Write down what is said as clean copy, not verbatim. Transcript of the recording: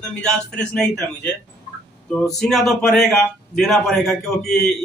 मिजाज फ्रेश नहीं था मुझे, तो सीना तो पड़ेगा, देना पड़ेगा, क्योंकि।